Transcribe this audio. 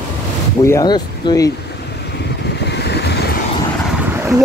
We on the street.